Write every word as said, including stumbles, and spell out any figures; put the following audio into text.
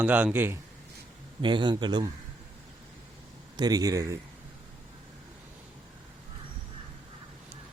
ஆங்காங்கே மேகங்களும் தெரிகிறது.